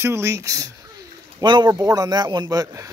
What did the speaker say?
Two leaks. Went overboard on that one, but